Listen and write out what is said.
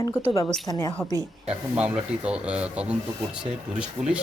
আইনগত ব্যবস্থা নেওয়া হবে। এখন মামলাটি তদন্ত করছে ট্যুরিস্ট পুলিশ।